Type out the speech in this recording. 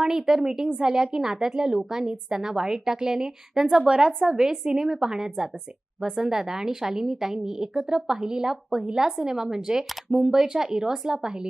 आणि इतर मीटिंग झाल्या की नात्यातल्या लोकांनीच त्यांना वाळीत टाकल्याने त्यांचा बराचसा वेळ सिनेमे पाहण्यात जात असे. वसंतदादा आणि शालिनीताईंनी एकत्र पाहिलेला पहिला सिनेमा म्हणजे मुंबईच्या इरॉसला पाहिलेला.